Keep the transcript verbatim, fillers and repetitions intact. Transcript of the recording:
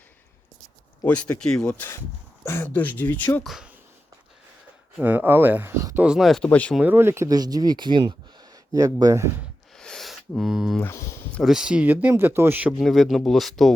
Ось такий от дождевичок. Е, Але хто знає, хто бачив мої ролики, дождевик, він якби м, розсіює дим для того, щоб не видно було стовп.